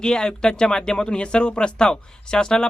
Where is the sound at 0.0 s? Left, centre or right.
Centre.